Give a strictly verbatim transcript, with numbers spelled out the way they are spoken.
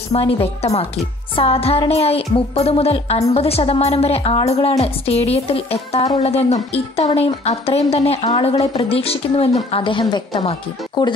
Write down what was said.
ഉസ്മാനി വ്യക്തമാക്കി. സാധാരണയായി മുപ്പത് മുതൽ അൻപത് ശതമാനം വരെ ആളുകളാണ് സ്റ്റേഡിയത്തിൽ എത്താറുള്ളതെന്നും ഇത്തവണയും അത്രയും തന്നെ ആളുകളെ പ്രതീക്ഷിക്കുന്നുവെന്നും അദ്ദേഹം വ്യക്തമാക്കി. കൂടുതൽ.